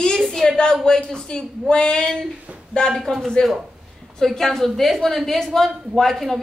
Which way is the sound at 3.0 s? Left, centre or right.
Centre.